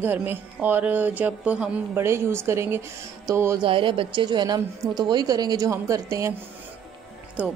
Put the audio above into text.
घर में। और जब हम बड़े यूज़ करेंगे तो ज़ाहिर है बच्चे जो है ना वो तो वही करेंगे जो हम करते हैं। तो।